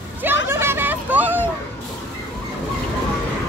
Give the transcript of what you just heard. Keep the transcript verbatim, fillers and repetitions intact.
She don't do that at school.